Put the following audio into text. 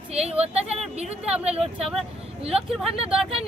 এই অত্যাচারের বিরুদ্ধে আমরা লড়ছি। আমরা লক্ষ্মীর ভাণ্ডার দরকার।